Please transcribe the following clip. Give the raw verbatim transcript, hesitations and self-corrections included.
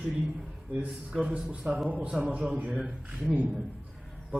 Czyli zgodny z ustawą o samorządzie gminy.